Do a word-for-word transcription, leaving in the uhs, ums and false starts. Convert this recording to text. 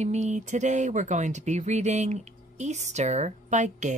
Me. Today we're going to be reading Easter by Gail.